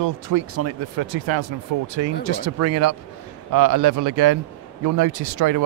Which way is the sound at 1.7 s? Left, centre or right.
Right.